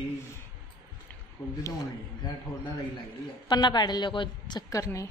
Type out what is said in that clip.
खुलती तो होना ही है, ठोड़ा लगी लग रही है। पन्ना पैड लियो, कोई चक्कर नहीं।